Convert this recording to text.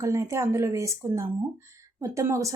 అయితే అందులో వేసుకుందాము. మొత్తం ఒకసారి.